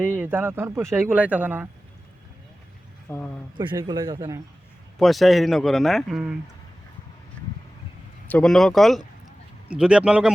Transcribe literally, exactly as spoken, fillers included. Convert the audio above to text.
এই জানা তোমার পয়সাই কুলাইতেছে না। পয়সাই কুলাইতেছে না। পইচাই হেৰি নকৰে না? উম। তো বন্ধুসকল, যদি আপোনালোকে।